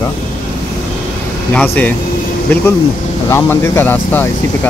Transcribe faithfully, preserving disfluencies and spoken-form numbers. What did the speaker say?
यहाँ से बिल्कुल राम मंदिर का रास्ता इसी प्रकार।